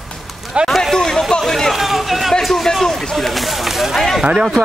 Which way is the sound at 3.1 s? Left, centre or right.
Centre.